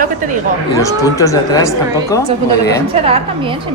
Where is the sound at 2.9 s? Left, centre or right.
Centre.